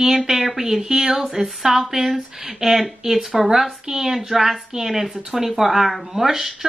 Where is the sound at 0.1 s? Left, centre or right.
Centre.